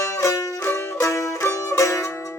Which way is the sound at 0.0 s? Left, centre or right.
Left.